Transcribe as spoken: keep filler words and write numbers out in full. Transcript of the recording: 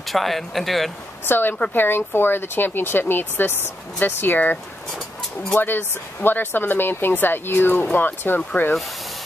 Try and, and do it. So in preparing for the championship meets this, this year, what is what are some of the main things that you want to improve?